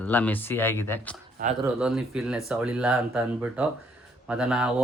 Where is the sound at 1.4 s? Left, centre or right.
Right.